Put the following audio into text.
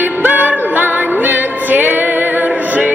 Перла не держи.